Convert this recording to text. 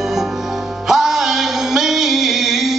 Hang me.